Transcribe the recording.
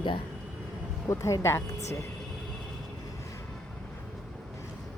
কোথায় ডাকছে।